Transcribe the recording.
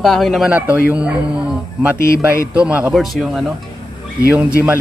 Kahoy naman na to, yung matibay ito mga kaboards, yung ano, yung.